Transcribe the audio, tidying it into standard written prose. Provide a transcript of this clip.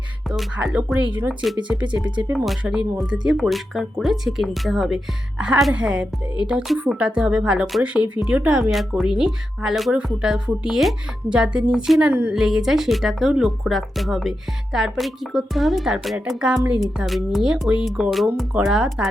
তো ভালো করে এই জন্য চেপে চেপে চেপে চেপে মশারির মধ্যে দিয়ে পরিষ্কার করে ছেঁকে নিতে হবে। আর হ্যাঁ, এটা হচ্ছে ফুটাতে হবে ভালো করে, সেই ভিডিওটা আমি আর করিনি। ভালো করে ফুটিয়ে যাতে নিচে না লেগে যায় সেটাকেও লক্ষ্য রাখতে হবে। তারপরে কি করতে হবে, তারপরে একটা গামলি নিতে হবে, নিয়ে ওই গরম করা।